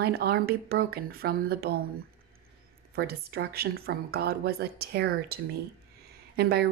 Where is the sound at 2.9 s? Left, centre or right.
Right.